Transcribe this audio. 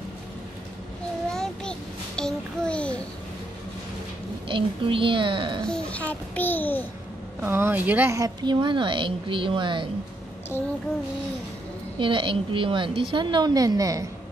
He will be angry. Angry ah. He happy. Oh, you like happy one or angry one? Angry. You like angry one. This one no nene.